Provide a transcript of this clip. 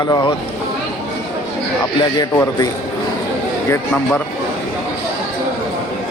आलो आहोत आपल्या गेटवरती, गेट नंबर.